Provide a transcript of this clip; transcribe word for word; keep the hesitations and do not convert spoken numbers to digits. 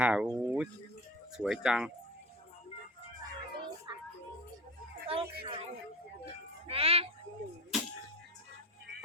โอ้ย สวยจัง ต้องขาย นะ